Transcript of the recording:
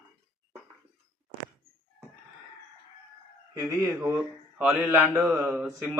ఇది Holland SIM.